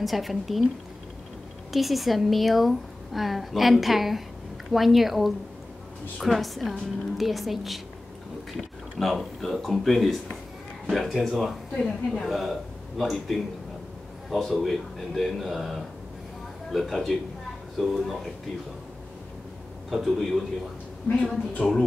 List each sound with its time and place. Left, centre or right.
0.0 s a woman's voice: centre
1.7 s a woman's voice: centre
19.9 s a woman's voice: centre
21.0 s a woman's voice: left
21.6 s speech: centre